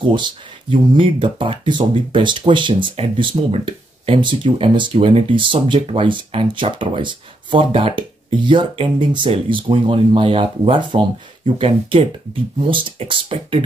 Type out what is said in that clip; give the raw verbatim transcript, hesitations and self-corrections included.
Course, you need the practice of the best questions at this moment. M C Q, M S Q, N A T, subject wise and chapter wise. For that, year ending sale is going on in my app, where from you can get the most expected